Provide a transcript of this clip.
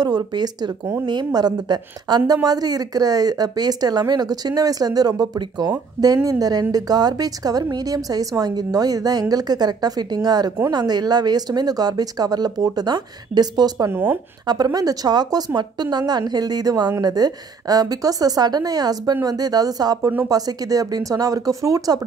ஒரு பேஸ்ட் இருக்கும், நேம் மறந்துட்டேன். அந்த மாதிரி இருக்கிற பேஸ்ட் எல்லாமே எனக்கு சின்ன வயசுலேருந்து ரொம்ப பிடிக்கும். தென் இந்த ரெண்டு garbage cover medium size வாங்கியிருந்தோம். இதுதான் எங்களுக்கு கரெக்டாக ஃபிட்டிங்காக இருக்கும். நாங்கள் எல்லா வேஸ்ட்டுமே இந்த கார்பேஜ் கவரில் போட்டு தான் டிஸ்போஸ் பண்ணுவோம். அப்புறமா இந்த சாக்கோஸ் மட்டும்தாங்க அன்ஹெல்தி இது வாங்கினது. Because சடனாக என் ஹஸ்பண்ட் வந்து ஏதாவது சாப்பிடணும் பசிக்குது அப்படின்னு சொன்னால் அவருக்கு ஃப்ரூட்ஸ் சாப்பிட.